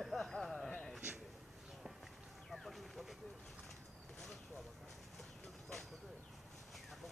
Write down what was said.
আব্বা তুমি কথা যে।